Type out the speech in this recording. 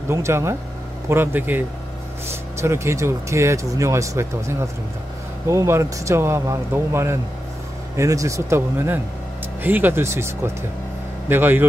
농장을 보람되게 저는 개인적으로 그렇게 해야지 운영할 수가 있다고 생각합니다. 너무 많은 투자와 막 너무 많은 에너지를 쏟다 보면은 회의가 들 수 있을 것 같아요. 내가 이럴